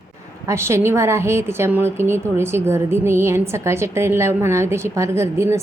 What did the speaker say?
आज शनिवार आहे, त्याच्यामुळं की नाही थोडीशी गर्दी नाही आणि सकाळच्या ट्रेनला म्हणावी तशी फार गर्दी नसते.